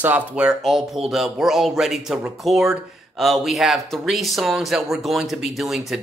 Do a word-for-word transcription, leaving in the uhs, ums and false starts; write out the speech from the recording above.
Software all pulled up. We're all ready to record. Uh, we have three songs that we're going to be doing today.